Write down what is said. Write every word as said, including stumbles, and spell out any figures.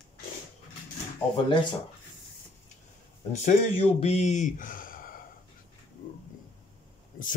of a letter. And so you'll be.